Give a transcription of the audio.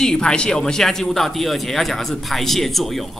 与排泄，我们现在进入到第二节，要讲的是排泄作用。